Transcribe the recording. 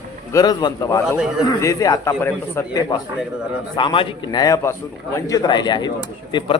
गरजवंत बांधव जे जे आतापर्यंत सत्तेपासून, सामाजिक न्यायापासून वंचित राहिले आहेत ते.